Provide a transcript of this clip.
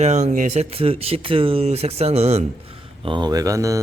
차량의 시트 색상은 외관은